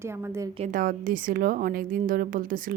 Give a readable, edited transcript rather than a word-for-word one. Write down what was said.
আমাদেরকে দাওয়াত দিছিল, অনেক দিন ধরে বলতেছিল।